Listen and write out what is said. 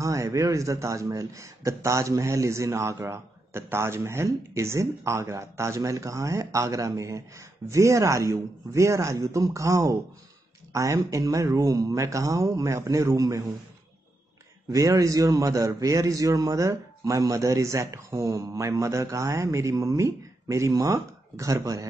है? Where is the Taj Mahal? The Taj Mahal is in Agra. The Taj Mahal is in Agra. Taj Mahal कहाँ है? आगरा में है। Where are you? Where are you? तुम कहाँ हो? I am in my room. मैं कहाँ हूँ? मैं अपने रूम में हूँ। Where is your mother? Where is your mother? My mother is at home. My mother कहाँ है? मेरी मम्मी, मेरी माँ घर पर है।